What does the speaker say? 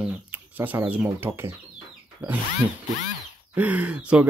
Sasa lazima utoke. So.